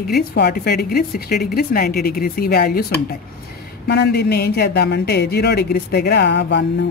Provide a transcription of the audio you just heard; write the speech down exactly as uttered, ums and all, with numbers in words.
Degrees, forty five degrees, sixty degrees, ninety degrees ఈ values ఉంటాయి. మనం దీన్ని ఏం చేద్దామంటే జీరో డిగ్రీస్ దగ్గర వన్.